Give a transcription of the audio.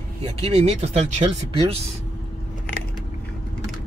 Y aquí mismito está el Chelsea Piers.